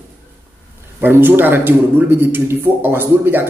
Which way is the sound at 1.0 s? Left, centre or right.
Right.